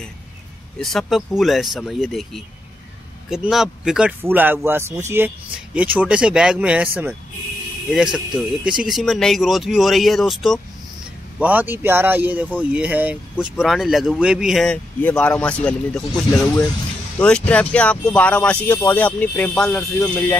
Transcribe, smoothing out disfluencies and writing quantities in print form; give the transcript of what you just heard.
इस सब पे फूल है इस समय। ये देखिए कितना विकट फूल आया हुआ है, सोचिए ये छोटे से बैग में है इस समय, ये देख सकते हो। ये किसी किसी में नई ग्रोथ भी हो रही है दोस्तों, बहुत ही प्यारा। ये देखो ये है, कुछ पुराने लगे हुए भी हैं, ये बारहमासी वाले में देखो कुछ लगे हुए हैं। तो इस टाइप के आपको बारहमासी के पौधे अपनी प्रेमपाल नर्सरी में मिल जाएंगे।